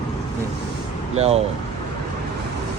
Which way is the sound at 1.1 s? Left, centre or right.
Centre.